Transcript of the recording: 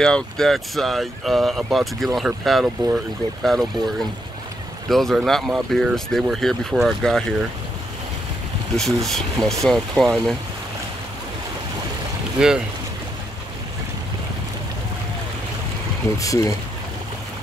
Out that side, about to get on her paddleboard and go paddleboarding. Those are not my beers. They were here before I got here. This is my son climbing. Yeah. Let's see.